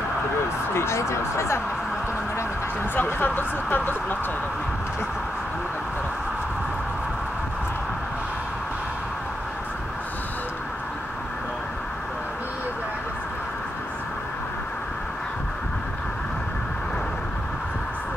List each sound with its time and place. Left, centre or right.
0.7 s speech: left
3.0 s speech: left